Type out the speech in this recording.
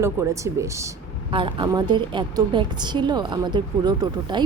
করেছি বেশ। আর আমাদের এত ব্যাগ ছিল, আমাদের পুরো টোটোটাই।